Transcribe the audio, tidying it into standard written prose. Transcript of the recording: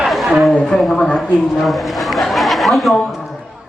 เออช่วยทำมาหากินเนาะ มะยม